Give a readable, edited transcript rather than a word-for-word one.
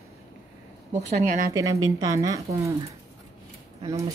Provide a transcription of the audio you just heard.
Buksan nga natin ang bintana kung anong.